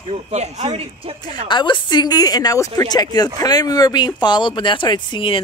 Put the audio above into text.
You were fucking singing. I already took him out. I was singing and I was protected. Apparently we were being followed, but then I started singing and